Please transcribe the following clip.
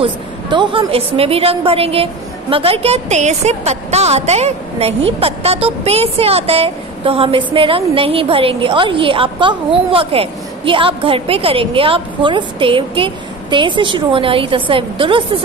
तो हम इसमें भी रंग भरेंगे। मगर क्या ते से पत्ता आता है? नहीं, पत्ता तो पे से आता है, तो हम इसमें रंग नहीं भरेंगे। और ये आपका होमवर्क है, ये आप घर पे करेंगे। आप हुर्फ ते के ते से शुरू होने वाली तस्वीर दुरुस्त।